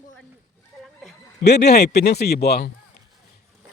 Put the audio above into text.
หรือให้เป็นจังซี่บ่?